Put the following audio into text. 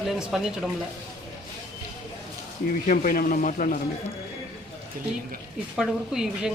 ఏమి స్పందించడం లే. ఈ విషయం పైన ఏమన్నా మాట్లాడినారా మీకు? ఇప్పటి వరకు ఈ విషయం.